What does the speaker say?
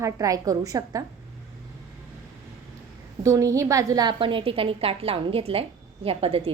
हा ट्राय करू शकता. दोन्हीही बाजूला आपण या ठिकाणी काट लावून घेतलाय ह्या पद्धतीने.